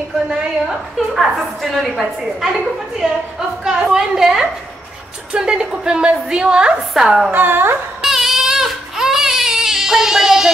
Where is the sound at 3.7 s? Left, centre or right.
Centre.